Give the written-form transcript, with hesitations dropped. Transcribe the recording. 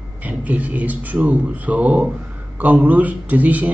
And it is true. So conclusion decision.